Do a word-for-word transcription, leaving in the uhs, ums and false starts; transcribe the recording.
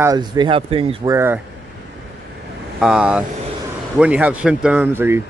As they have things where uh, when you have symptoms or you